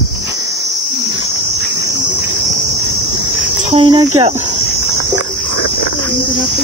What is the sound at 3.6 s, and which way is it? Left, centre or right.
Speech, centre.